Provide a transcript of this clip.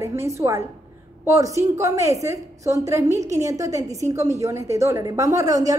Mensual por 5 meses son 3.575 millones de dólares. Vamos a redondear.